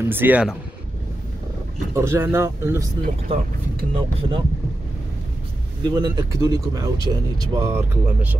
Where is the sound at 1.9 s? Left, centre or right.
Centre.